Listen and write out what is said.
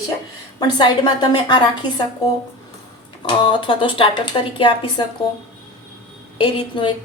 છે, પણ સાઈડમાં તમે આ રાખી શકો અથવા તો સ્ટાર્ટર તરીકે આપી શકો. એ રીતનું એક.